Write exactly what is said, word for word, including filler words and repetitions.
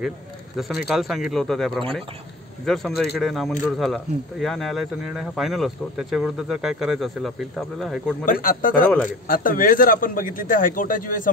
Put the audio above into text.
जसं मी काल सांगितलं होतं त्याप्रमाणे जर समजा इकडे नामंजूर झाला तर या न्यायालयाचा निर्णय हा फायनल असतो. त्याच्या विरुद्ध जर काय करायचं असेल अपील तर आपल्याला हायकोर्टमध्ये करावं लागेल. आता वेळ जर आपण बघितली तर हायकोर्टाची वेळ.